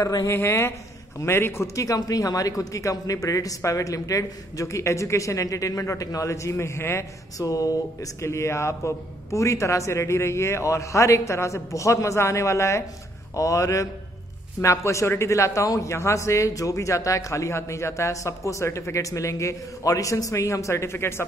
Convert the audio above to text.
रहे हैं मेरी खुद की कंपनी, हमारी खुद की company predators private limited, जो कि एजुकेशन, एंटरटेनमेंट और टेक्नोलॉजी में है। सो इसके लिए आप पूरी तरह से रेडी रहिए और हर एक तरह से बहुत मज़ा आने वाला है। और मैं आपको श्योरिटी दिलाता हूँ, यहाँ से जो भी जाता है खाली हाथ नहीं जाता है, सबको सर्टिफिकेट्स मिलेंगे। ऑडिशंस में ही हम सर्टिफिकेट।